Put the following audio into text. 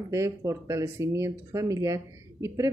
De fortalecimiento familiar y